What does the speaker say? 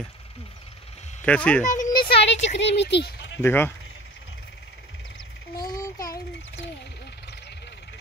कैसी है? मैडम ने सारी चिकनी मिट्टी। दिखा। नहीं।